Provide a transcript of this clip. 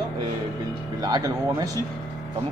بالعجل وهو ماشي. فممكن.